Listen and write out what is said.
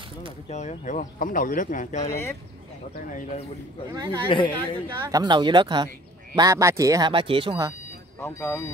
Đó là cái chơi á, hiểu không? Cắm đầu vô đất nè, chơi luôn. Ở cái này là Cắm đầu vô đất hả? Ba chĩa hả? Ba chĩa xuống hả? Không cần.